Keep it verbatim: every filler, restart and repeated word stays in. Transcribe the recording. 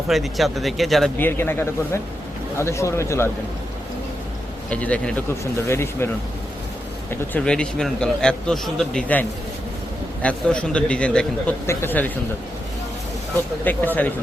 অফারে দিচ্ছে আপনাদেরকে। যারা বিয়ের কেনাকাটা করবেন, আমাদের শোরুমে চলে আসবেন। এই যে দেখেন, এটা খুব সুন্দর রেডিশ মেরুন, এটা হচ্ছে radish maroon colour. এত সুন্দর ডিজাইন, এত সুন্দর ডিজাইন দেখেন, প্রত্যেকটা শাড়ি সুন্দর, প্রত্যেকটা শাড়ি সুন্দর।